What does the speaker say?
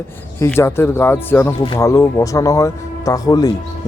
সেই জাতের গাছ যেন খুব ভালো বসানো হয়, তাহলেই।